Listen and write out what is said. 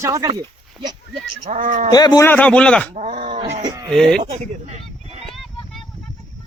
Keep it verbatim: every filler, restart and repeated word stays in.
ए, बोल नका, थांब, बोल नका ए.